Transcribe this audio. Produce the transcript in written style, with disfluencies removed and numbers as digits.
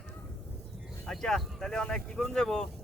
আচ্ছা, তাহলে অনেক কি করুন যাবো?